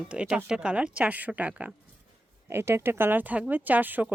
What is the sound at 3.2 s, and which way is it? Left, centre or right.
Speech, right.